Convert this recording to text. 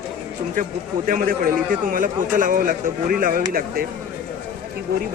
तुमच्या पोत्यामध्ये पडेल. इथे तुम्हाला पोतं लावावं लागतं, बोरी लावावी लागते. ती बोरी.